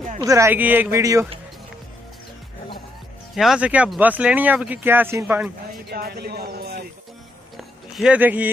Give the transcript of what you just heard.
उधर आएगी एक वीडियो। यहाँ से क्या बस लेनी है आपकी, क्या सीन पानी। ये देखिए।